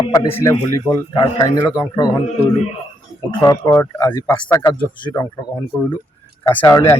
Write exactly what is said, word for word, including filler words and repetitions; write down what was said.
পাতিছিলে ভলীবল, তাৰ ফাইনেলত অংশগ্ৰহণ কৰিলোঁ। মুঠৰ ওপৰত আজি পাঁচটা কাৰ্যসূচীত অংশগ্ৰহণ কৰিলোঁ কাছাৰলৈ আহি।